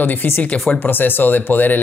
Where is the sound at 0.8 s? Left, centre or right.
Left.